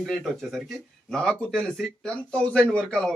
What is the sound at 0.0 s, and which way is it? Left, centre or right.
A man's voice, centre.